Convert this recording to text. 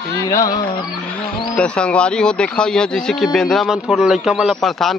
तो संगवारी हो, देखा यह जैसे कि बेंदरा मन थोड़ा लइका मन ला परेशान।